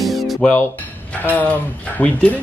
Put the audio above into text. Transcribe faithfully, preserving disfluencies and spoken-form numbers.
Well, um, we didn't.